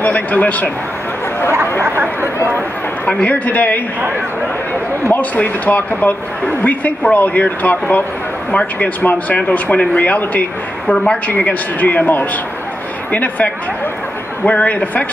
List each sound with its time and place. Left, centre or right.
0.0 s speech: left
1.8 s speech: right
3.2 s speech: left
5.1 s speech: left